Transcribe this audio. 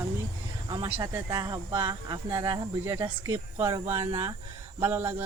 আমি আমার সাথে থাকবা, আপনারা ভিডিওটা স্কিপ করবা না, ভালো লাগলে।